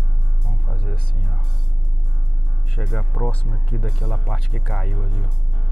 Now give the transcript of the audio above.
Vamos fazer assim, ó. Chegar próximo aqui daquela parte que caiu ali, ó.